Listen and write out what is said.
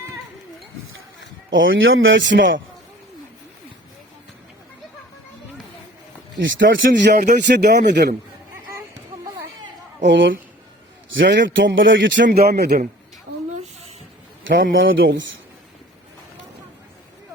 Oynayan mı Esma? İsterseniz yerdeyse devam edelim. Tombala. Olur. Zeynep tombalaya geçelim, devam edelim. Olur. Tamam, bana da olur.